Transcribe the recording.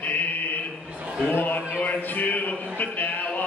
One or two, but now.